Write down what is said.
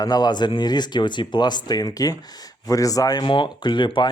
На лазерній різки оці пластинки вирізаємо, кліпаємо.